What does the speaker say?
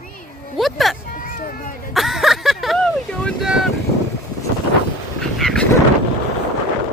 What the? Oh, we going down.